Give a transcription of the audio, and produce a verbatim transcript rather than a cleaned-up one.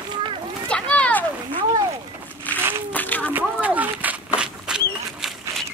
Chẳng ơi.